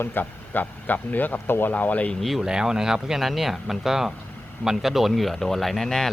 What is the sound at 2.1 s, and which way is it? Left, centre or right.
Speech, centre.